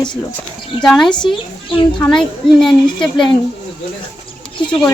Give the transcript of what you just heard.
ছিল জানাইছি, কোন থানায় নেয়নি, স্টেপ নেয়নি, কিছু করে।